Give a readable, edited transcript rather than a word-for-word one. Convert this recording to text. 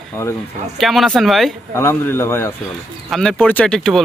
ওয়ালাইকুম সালাম। কেমন আছেন ভাই? আলহামদুলিল্লাহ ভাই, আছে ভালো। আপনার পরিচয়টা একটু বলবেন।